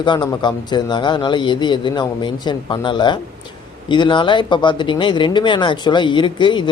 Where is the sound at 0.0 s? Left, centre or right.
Centre.